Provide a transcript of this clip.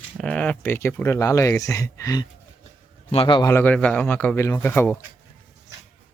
পেকে পুরো লাল হয়ে গেছে। মাখাও ভালো করে, মাখাও, বেল মাখা খাবো।